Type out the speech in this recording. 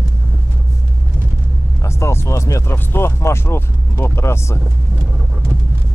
Остался у нас метров 100 маршрут до трассы.